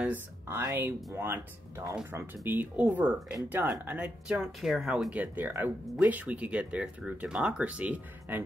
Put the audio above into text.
I want Donald Trump to be over and done, and I don't care how we get there. I wish we could get there through democracy and